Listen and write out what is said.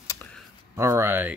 All right.